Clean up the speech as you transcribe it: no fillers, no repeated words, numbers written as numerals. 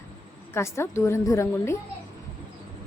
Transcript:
కాస్త దూరం దూరంగా ఉండి.